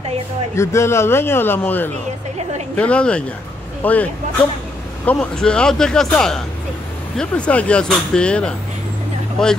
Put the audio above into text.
¿Y usted es la dueña o la modelo? Sí, yo soy la dueña. ¿Usted es la dueña? Sí, oye, ¿cómo? ¿Ah, usted es casada? Sí. Yo pensaba que era soltera. No. Oye,